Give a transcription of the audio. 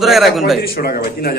টাকা রাখবেন ভাই? 3500 টাকা ভাই, 3000।